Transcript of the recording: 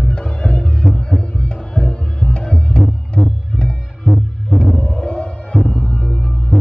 (no speech)